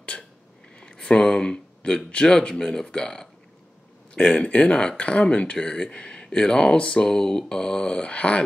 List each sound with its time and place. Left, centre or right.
0.7 s speech: centre